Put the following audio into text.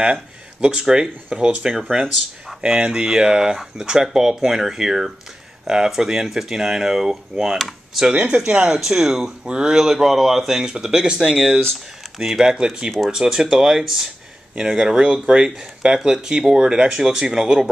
That looks great, but holds fingerprints. And the trackball pointer here for the N5901. So the N5902, we really brought a lot of things, but the biggest thing is the backlit keyboard. So let's hit the lights. You know, got a real great backlit keyboard. It actually looks even a little